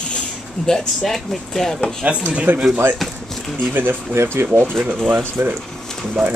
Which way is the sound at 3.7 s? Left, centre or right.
Right.